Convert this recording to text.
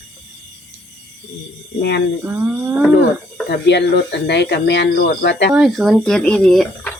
แม่นโลด ทะเบียนรถอันใดก็แม่นโลด ว่าแต่ โอ้ย 07 อีหลี